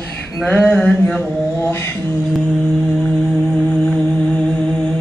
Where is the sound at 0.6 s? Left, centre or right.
Centre.